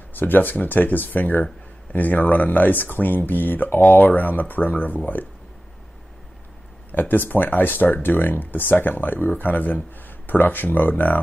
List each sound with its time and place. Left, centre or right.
0.1 s speech: left
6.9 s speech: left